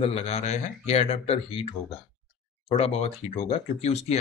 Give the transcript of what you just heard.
लगा रहे हैं। ये एडाप्टर हीट होगा, थोड़ा बहुत हीट होगा, क्योंकि उसकी